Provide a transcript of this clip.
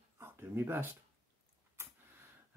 I'll do my best.